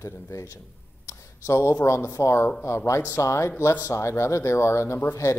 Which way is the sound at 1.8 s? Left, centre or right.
Left.